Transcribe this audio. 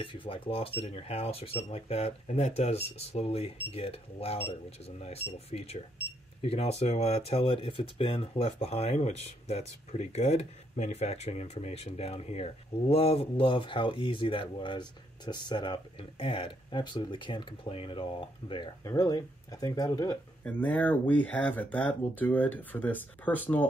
If you've like lost it in your house or something like that. And that does slowly get louder, which is a nice little feature. You can also tell it if it's been left behind, which that's pretty good. Manufacturing information down here. Love, love how easy that was to set up and add. Absolutely can't complain at all there. And really, I think that'll do it. And there we have it. That will do it for this personal